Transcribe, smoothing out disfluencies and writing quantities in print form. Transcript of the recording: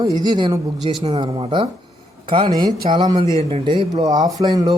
ఇది నేను బుక్ చేసినది అనమాట. కానీ చాలామంది ఏంటంటే ఇప్పుడు ఆఫ్లైన్లో.